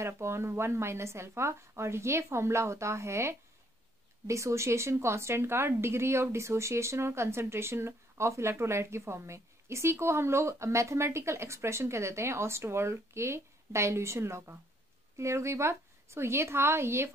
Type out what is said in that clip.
Upon 1 minus alpha. और ये formula होता है डिसोसिएशन कांस्टेंट का, degree of dissociation और concentration of electrolyte की फॉर्म में। इसी को हम लोग मैथमेटिकल एक्सप्रेशन कह देते हैं ऑस्टवाल्ड के डाइल्यूशन लॉ का। क्लियर हो गई बात? सो ये था ये।